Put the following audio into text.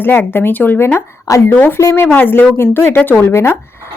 একদমই চলবে না, আর লো ফ্লেমে ভাজলেও কিন্তু এটা চলবে না।